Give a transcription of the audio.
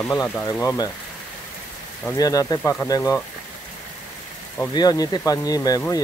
Maˇ laˬ daꞈ ve ngawˬ mehˍ. Awˬ viˉ awˬ nyi teˇ hpaˍ hk'a neh ngawˬ. Awˬ viˉ awˬ nyi teˇ hpaˍ nyi mehˍ mvuhˇ yeˬ.